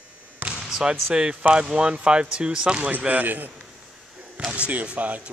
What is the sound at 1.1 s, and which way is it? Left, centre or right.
Speech, right.